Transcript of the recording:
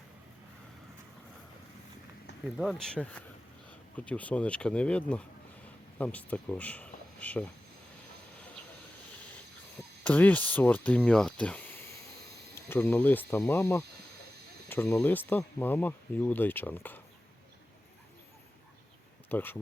І далі, проти сонечка не видно, там також ще три сорти м'яти. Чорнолиста мама і удайчанка. Так що.